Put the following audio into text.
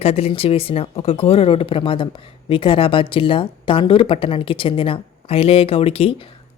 కదిలించి వేసిన ఒక ఘోర రోడ్డు ప్రమాదం. వికారాబాద్ జిల్లా తాండూరు పట్టణానికి చెందిన ఐలయ్య గౌడికి.